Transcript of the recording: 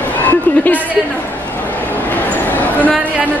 Kunwari ano.